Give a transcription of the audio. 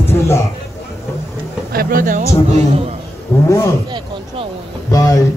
Fìlà My brother, to be worn Yeah, control wọn. by.